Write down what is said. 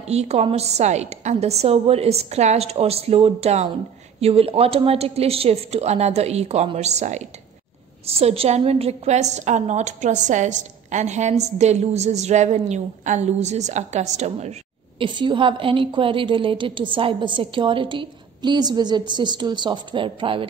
E-commerce site and the server is crashed or slowed down, you will automatically shift to another e-commerce site. So genuine requests are not processed and hence they loses revenue and loses a customer. If you have any query related to cybersecurity, please visit Systool Software Private.